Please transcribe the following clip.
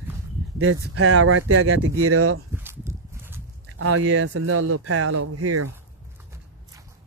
That's a pile right there I got to get up. Oh yeah, it's another little pile over here.